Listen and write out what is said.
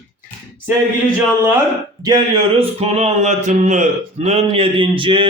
Sevgili canlar, geliyoruz konu anlatımının 7.